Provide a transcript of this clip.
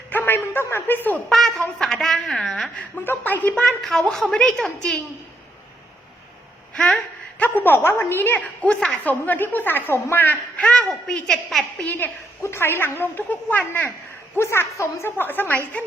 ทำไมมึงต้องมาพิสูจน์ป้าทองสาดาหา มึงต้องไปที่บ้านเขาว่าเขาไม่ได้จนจริง ฮะ ถ้ากูบอกว่าวันนี้เนี่ย กูสะสมเงินที่กูสะสมมา5-6 ปี7-8 ปีเนี่ย กูถอยหลังลงทุกๆวันน่ะ กูสะสมเฉพาะสมัยท่าน